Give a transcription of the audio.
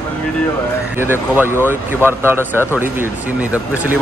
Video है। ये देखो भाई, वो की बार ताड़स है थोड़ी भीड़ सी, नहीं तो पिछली।